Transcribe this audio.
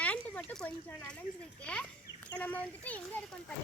Pant மட்டும் கொஞ்சம் நனைஞ்சிருக்கு. இப்போ நம்ம வந்துட்டு எங்கே இருக்கோம்னு.